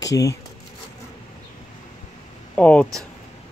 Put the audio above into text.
Od.